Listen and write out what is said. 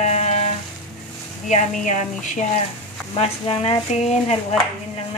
Yummy yummy siya. Mas lang natin, halu-haluin lang.